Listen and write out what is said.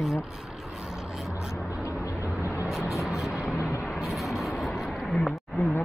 วิ่งครับ